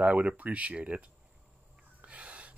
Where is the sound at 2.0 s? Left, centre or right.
Right.